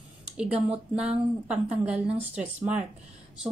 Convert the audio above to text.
Igamot ng pangtanggal ng stretch mark. So,